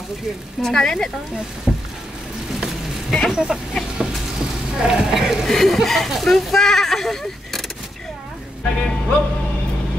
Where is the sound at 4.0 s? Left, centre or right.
Centre.